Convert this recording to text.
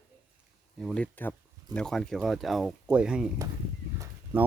นิวลิตครับเดี๋ยวควานเขียวก็จะเอากล้วยให้ น้อง